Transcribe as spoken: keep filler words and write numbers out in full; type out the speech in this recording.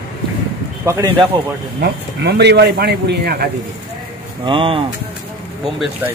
પકડીને રાખવો પડશે. મમરી વાળી પાણીપુરી અહીંયા ખાધી હતી. હા, બોમ્બે સ્ટાઇલ.